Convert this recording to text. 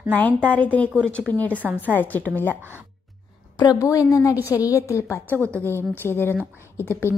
നയൻതാര ഇതിനെക്കുറിച്ച് പിന്നീട് സംസാരിച്ചിട്ടുമില്ല. പ്രഭു എന്ന നടി ശരീരത്തിൽ പച്ചകുത്തുകയും ചെയ്തിരുന്നു. ഇത്.